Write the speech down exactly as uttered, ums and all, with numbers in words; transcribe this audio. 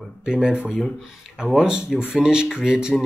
payment for you. And once you finish creating